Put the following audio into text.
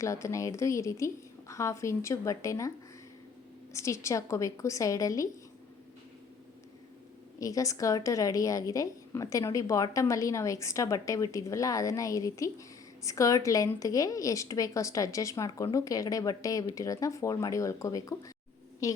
ಕ್ಲಾತನ್ನು ಹಿಡಿದು ಈ ರೀತಿ ಹಾಫ್ ಇಂಚು ಬಟ್ಟೆನ ಸ್ಟಿಚ್ ಹಾಕ್ಕೋಬೇಕು ಸೈಡಲ್ಲಿ. ಈಗ ಸ್ಕರ್ಟ್ ರೆಡಿಯಾಗಿದೆ. ಮತ್ತು ನೋಡಿ, ಬಾಟಮಲ್ಲಿ ನಾವು ಎಕ್ಸ್ಟ್ರಾ ಬಟ್ಟೆ ಬಿಟ್ಟಿದ್ವಲ್ಲ, ಅದನ್ನು ಈ ರೀತಿ ಸ್ಕರ್ಟ್ ಲೆಂತ್ಗೆ ಎಷ್ಟು ಬೇಕೋ ಅಷ್ಟು ಅಡ್ಜಸ್ಟ್ ಮಾಡಿಕೊಂಡು ಕೆಳಗಡೆ ಬಟ್ಟೆ ಬಿಟ್ಟಿರೋದನ್ನ ಫೋಲ್ಡ್ ಮಾಡಿ ಹೊಲ್ಕೋಬೇಕು. ಈಗ.